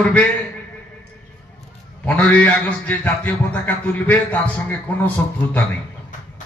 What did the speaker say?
করবে, 15ই আগস্ট যে জাতীয় পতাকা তুলবে তার সঙ্গে কোনো শত্রুতা নেই।